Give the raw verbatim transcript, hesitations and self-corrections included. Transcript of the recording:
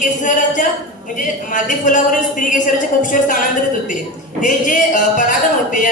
केसराच्या म्हणजे मादी फुलावरील स्त्री केसराच्या कोक्षावर स्थानांतरित होते. हे जे अ, परागण होते.